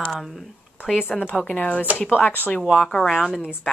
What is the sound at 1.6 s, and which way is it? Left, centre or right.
Speech, left.